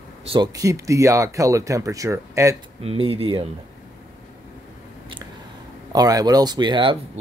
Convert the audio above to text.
So keep the color temperature at medium. All right, what else we have?